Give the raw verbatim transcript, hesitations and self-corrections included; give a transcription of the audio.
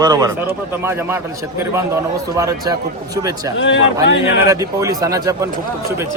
बरोबर. सर्वप्रथम माझ्या मराठा शेतकरी बांधवांना वसुबारसच्या खूप खूप शुभेच्छा आणि येणाऱ्या दीपावली सणाच्या पण खूप खूप शुभेच्छा.